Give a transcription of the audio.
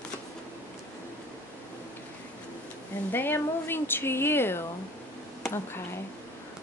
And they are moving to you. Okay.